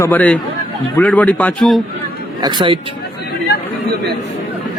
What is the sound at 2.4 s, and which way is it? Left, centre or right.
Speech, centre.